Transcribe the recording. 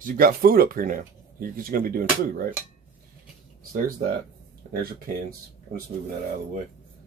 You've got food up here now. You're going to be doing food, right? So there's that. And there's your pins. I'm just moving that out of the way.